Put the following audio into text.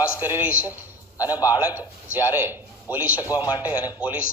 કરી રહી છે અને બાળક જ્યારે બોલી શકવા માટે અને પોલીસ.